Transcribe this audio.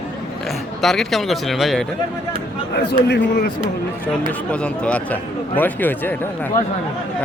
Target কেমন করছিলেন ভাই এটা? 40 মনে। 40 পর্যন্ত। আচ্ছা, বয়স কি হয়েছে এটা? না।